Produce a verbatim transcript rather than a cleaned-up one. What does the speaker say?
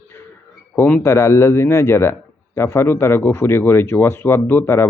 হুম তারা আল্লাযিনা যারা কাফারু তারা কুফরি করেছে, ওয়াসওয়াদ্দু তারা।